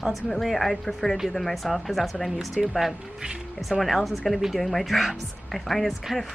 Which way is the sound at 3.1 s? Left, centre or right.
Centre.